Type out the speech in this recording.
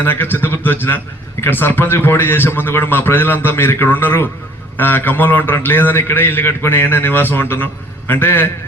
నాకు చింతగుర్తి వచ్చిన ఇక్కడ సర్పంచ్ పోటీ చేసే ముందు కూడా మా ప్రజలంతా మీరు ఇక్కడ ఉండరు, ఖమ్మంలో ఉంటారు లేదని ఇక్కడే ఇల్లు కట్టుకుని ఏనే నివాసం ఉంటున్నాం అంటే.